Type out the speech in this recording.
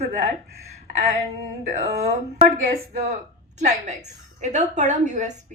For that. And not guess the climax. இதான் படம் USP.